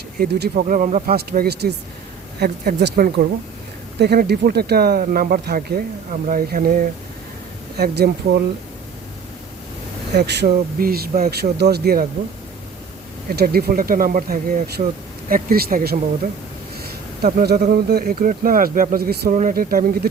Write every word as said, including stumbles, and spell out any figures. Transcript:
এই দুটি প্রোগ্রাম আমরা first back stitch adjustment করব। তো এখানে ডিফল্ট একটা নাম্বার থাকে, আমরা এখানে এক্সাম্পল একশো বিশ বা একশো দশ দিয়ে রাখবো। এটা ডিফল্ট একটা নাম্বার থাকে, একশো একত্রিশ থাকে সম্ভবত। তো আপনার যতক্ষণ মধ্যে একুরেট না আসবে, আপনার যদি সোলোনাইটের টাইমিং যদি।